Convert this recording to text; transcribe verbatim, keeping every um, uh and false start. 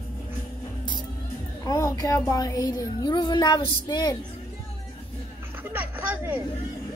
I don't care about Aiden. You don't even have a stand. He's my cousin.